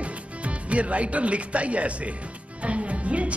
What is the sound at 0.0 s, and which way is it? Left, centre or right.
A man's voice, right.